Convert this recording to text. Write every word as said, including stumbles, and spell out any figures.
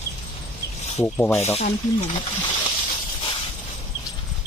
ปลูกบ่ไหวดอก การที่หมู